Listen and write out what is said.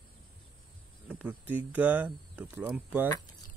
23, 24.